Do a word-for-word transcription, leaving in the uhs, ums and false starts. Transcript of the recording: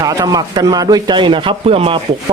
าสมัครกันมาด้วยใจนะครับ เพื่อมาปกป้อง